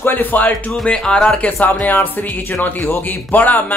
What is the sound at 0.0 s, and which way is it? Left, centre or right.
Speech, left.